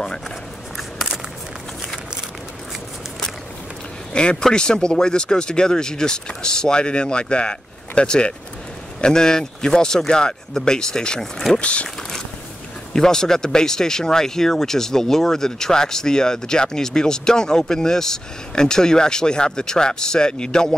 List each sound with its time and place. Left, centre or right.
0.7 s a sound: centre
4.1 s speech: centre
11.6 s speech: left
12.9 s speech: centre